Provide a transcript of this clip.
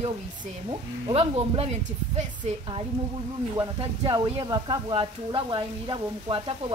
Obiiseemu oba ng'omulabye nti face ali mu bulumi wano, tajjaawo, yeebaka, bw'atuula, bw'ayimirira, bw'omukwatako.